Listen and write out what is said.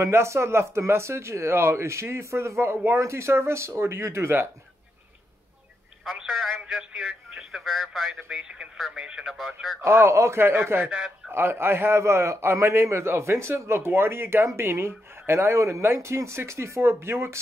Vanessa left a message. Is she for the warranty service, or do you do that? Sir, I'm just here just to verify the basic information about your car. Oh, okay, okay. That, I have my name is Vincent LaGuardia Gambini, and I own a 1964 Buick